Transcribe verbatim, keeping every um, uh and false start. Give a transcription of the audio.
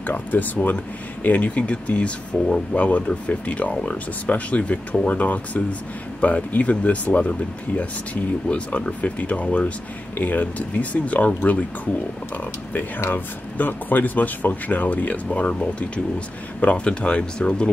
Got this one, and you can get these for well under fifty dollars, especially Victorinox's, but even this Leatherman P S T was under fifty dollars, and these things are really cool. Um, they have not quite as much functionality as modern multi-tools, but oftentimes they're a little